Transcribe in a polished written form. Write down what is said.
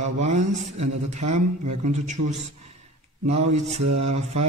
Once and at a time, we're going to choose. Now it's 5.